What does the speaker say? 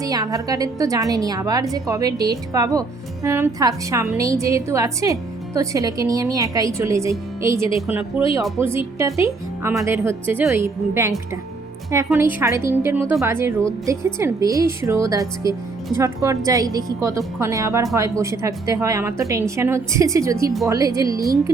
এই আধার কার্ডের তো জানেনই, আবার যে কবে ডেট পাবো। থাক, সামনেই যেহেতু আছে তো ছেলেকে নিয়ে আমি একাই চলে যাই। এই যে দেখুন না, পুরো ওই অপোজিটটাতেই আমাদের হচ্ছে যে ওই ব্যাংকটা। এখন এই 3:30-এর মতো বাজে, রোদ দেখেছেন, বেশ রোদ আজকে। ঝটপট যাই দেখি কতক্ষণে আবার হয় বসে থাকতে হয়। আমার তো টেনশন হচ্ছে যে যদি বলে যে লিঙ্ক।